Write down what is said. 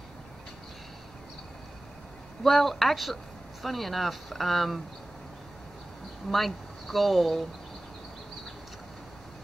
Well, actually, funny enough, my goal.